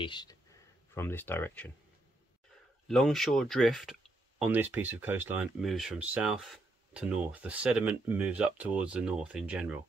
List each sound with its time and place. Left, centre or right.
0.0 s speech: centre
2.9 s speech: centre